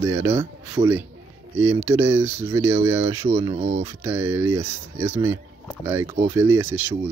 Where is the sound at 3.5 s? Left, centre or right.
Right.